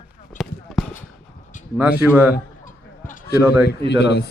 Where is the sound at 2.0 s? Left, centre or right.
Centre.